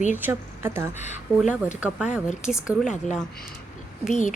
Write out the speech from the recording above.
वीरच्या आता पोलावर, कपाळावर किस करू लागला. वीर.